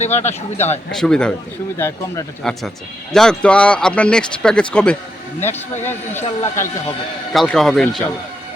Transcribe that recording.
ভাড়াটা সুবিধা হয়। সুবিধা হতো। সুবিধা হয়, কম রেটে চলে। আচ্ছা আচ্ছা, যাই হোক, তো আপনার নেক্সট প্যাকেজ কবে? নেক্সট প্যাকেজ ইনশাল্লাহ কালকে হবে। কালকে হবে ইনশাল্লাহ।